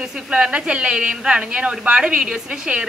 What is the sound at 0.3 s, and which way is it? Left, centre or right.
A woman's voice, centre.